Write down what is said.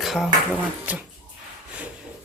খাওয়া হলো মাত্র।